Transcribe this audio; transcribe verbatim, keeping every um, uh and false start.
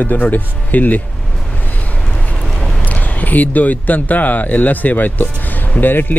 ಇದು ನೋಡಿ, ಇಲ್ಲಿ ಇದು ಇತ್ತಂತ ಎಲ್ಲ ಸೇವ್ ಆಯಿತು ಡೈರೆಕ್ಟ್ಲಿ.